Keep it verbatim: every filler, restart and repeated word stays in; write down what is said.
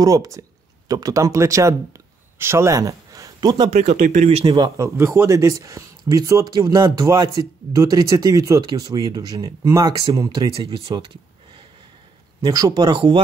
Коробці. Тобто там плече шалене. Тут, наприклад, той первічний вал виходить десь відсотків на двадцять до тридцяти відсотків своєї довжини. Максимум тридцять відсотків. Якщо порахувати,